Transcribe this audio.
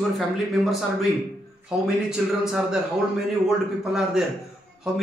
Your family members are doing, how many children are there, how many old people are there, how